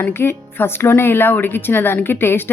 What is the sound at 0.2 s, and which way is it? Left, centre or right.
Speech, left.